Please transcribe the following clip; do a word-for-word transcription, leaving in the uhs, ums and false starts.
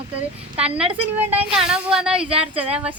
നമുക്കൊരു കന്നഡ സിനിമ ഉണ്ടായി കാണാൻ പോവാന്നാ വിചാരിച്ചത്. പക്ഷെ.